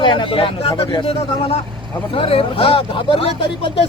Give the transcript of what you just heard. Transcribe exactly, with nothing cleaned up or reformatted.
हा, घाबरले तरी पण ते.